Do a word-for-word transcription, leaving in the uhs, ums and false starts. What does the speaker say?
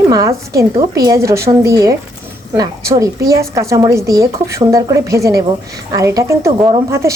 মাছ কিন্তু পেঁয়াজ রসুন দিয়ে, না সরি, পেঁয়াজ কাঁচামরিচ দিয়ে খুব সুন্দর করে ভেজে নেব। আর এটা কিন্তু গরম ভাতের।